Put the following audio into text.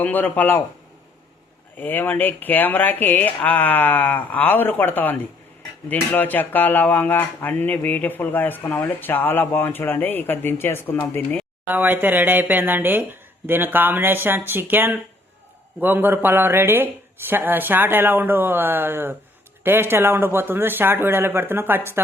గోంగూర పలావ్ ఏమండి, కెమెరాకి ఆవిరి కొడతా ఉంది. దీంట్లో చెక్క లవంగా అన్ని బ్యూటిఫుల్గా వేసుకున్నామండి, చాలా బాగుంది చూడండి. ఇక దించేసుకుందాం దీన్ని. పలావ్ అయితే రెడీ అయిపోయిందండి. దీని కాంబినేషన్ చికెన్ గోంగూర పలావ్ రెడీ. షార్ట్ ఎలా ఉండు, టేస్ట్ ఎలా ఉండిపోతుందో షార్ట్ వీడియోలో పెడుతున్నా ఖచ్చితంగా.